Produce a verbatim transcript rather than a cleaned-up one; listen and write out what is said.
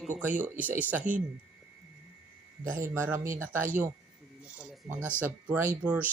Ko kayo isa-isahin dahil marami na tayo mga subscribers.